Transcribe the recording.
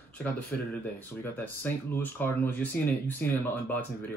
Check out the fit of the day. So we got that St. Louis Cardinals. You've seen it in my unboxing video.